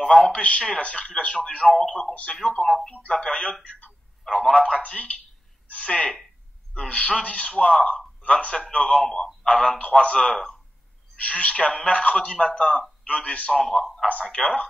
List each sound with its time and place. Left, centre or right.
0.1 s speech: left
1.8 s speech: centre
2.0 s speech: left
4.4 s speech: centre
4.8 s a man's voice: left
9.6 s a man's voice: left
10.2 s a man's voice: centre
11.1 s a man's voice: left
13.5 s a man's voice: centre
14.2 s speech: left